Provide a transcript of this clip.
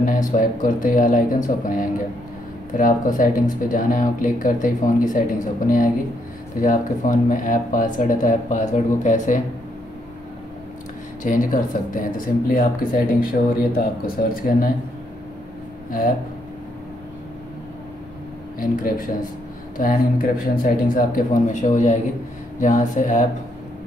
है, स्वाइप करते ही all icons open आएंगे। फिर आपको सेटिंग्स पे जाना है और क्लिक करते ही फ़ोन की सेटिंग्स ओपन आएगी। तो जो आपके फ़ोन में ऐप पासवर्ड है तो ऐप पासवर्ड को कैसे चेंज कर सकते हैं, तो सिंपली आपकी सेटिंग शो हो रही है तो आपको सर्च करना है ऐप एनक्रिप्शंस, तो एनक्रिप्शन सेटिंग्स आपके फ़ोन में शो हो जाएगी, जहाँ से ऐप।